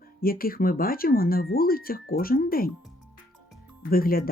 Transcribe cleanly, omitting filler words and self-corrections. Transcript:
яких ми бачимо на вулицях кожен день. Виглядають.